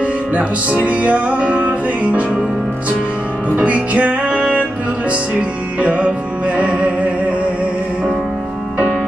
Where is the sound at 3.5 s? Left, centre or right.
Right.